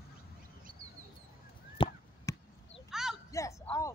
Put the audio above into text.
Out! Yes, out.